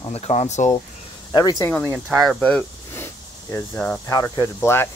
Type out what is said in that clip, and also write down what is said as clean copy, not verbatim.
on the console. Everything on the entire boat is powder coated black.